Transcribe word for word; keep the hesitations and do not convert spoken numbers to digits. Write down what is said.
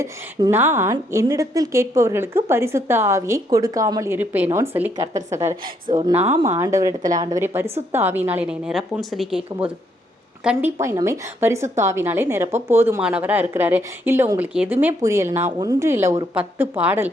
நான் என்னிடத்தில் கேட்பவர்களுக்கு பரிசுத்த ஆவியை கொடுக்காமல் இருப்பேனோன்னு சொல்லி கர்த்தர் சொல்றாரு. ஸோ நாம் ஆண்டவரிடத்துல, ஆண்டவரே பரிசுத்த ஆவியினால் என்னை நிரப்புன்னு சொல்லி கேட்கும்போது கண்டிப்பாக நம்மை பரிசுத்த ஆவினாலே நிரப்ப போதுமானவராக இருக்கிறாரு. இல்லை உங்களுக்கு எதுவுமே புரியலைன்னா ஒன்றும் இல்லை, ஒரு பத்து பாடல்.